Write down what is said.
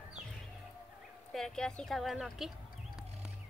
Pero aquí así está bueno aquí.